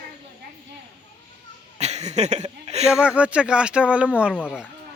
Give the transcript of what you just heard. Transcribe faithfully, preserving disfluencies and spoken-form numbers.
কেবা করছে গাছটা বলে মরমরা।